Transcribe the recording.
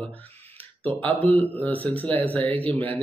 तो अब सिलसिला ऐसा है कि मैंने।